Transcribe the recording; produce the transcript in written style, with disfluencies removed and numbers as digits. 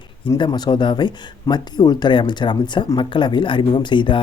இந்த மசோதாவை மத்திய உள்துறை அமைச்சர் அமித்ஷா மக்களவையில் அறிமுகம் செய்தார்.